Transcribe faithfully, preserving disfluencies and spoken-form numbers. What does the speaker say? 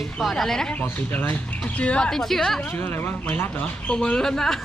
ปอดอะไรนะ ปอดติดอะไร เชื้อ ปอดติดเชื้อ เชื้ออะไรวะไวรัสเหรอ ผมแล้วนะ